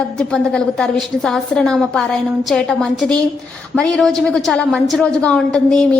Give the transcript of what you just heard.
లబ్ధి పొందగలుగుతారు. విష్ణు సహస్రనామ పారాయణం చేయటం మంచిది. మరి ఈ రోజు మీకు చాలా మంచి రోజుగా ఉంటుంది. మీ